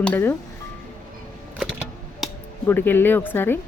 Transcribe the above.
ఉండదు. గుడికి వెళ్ళి ఒకసారి.